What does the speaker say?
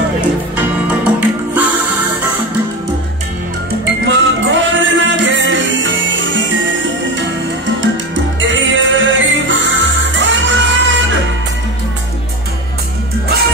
My golden again. Yeah.